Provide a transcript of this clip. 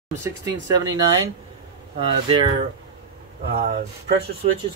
1679. Their pressure switches.